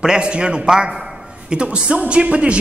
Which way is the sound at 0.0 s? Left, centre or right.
Centre.